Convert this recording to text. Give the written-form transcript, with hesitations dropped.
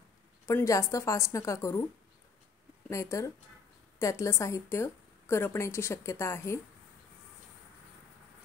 पण जास्त फास्ट नका करू, नाहीतर त्यातलं साहित्य करपण्याची शक्यता आहे.